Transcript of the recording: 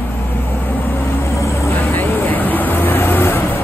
Các bạn thấy như vậy.